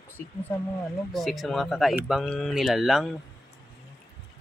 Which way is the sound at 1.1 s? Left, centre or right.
Centre.